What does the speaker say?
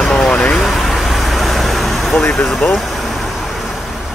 Morning, fully visible.